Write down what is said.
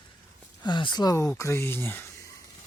Слава Україні!